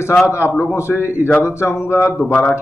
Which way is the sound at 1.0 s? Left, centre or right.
Right.